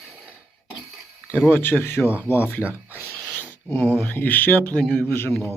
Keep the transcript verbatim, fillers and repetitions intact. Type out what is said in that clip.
Коротше, все, вафля. О, і зчепленню, і вижимному.